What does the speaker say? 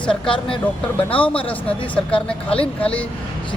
સરકારને ડૉક્ટર બનાવવામાં રસ નથી, સરકારને ખાલી ને ખાલી.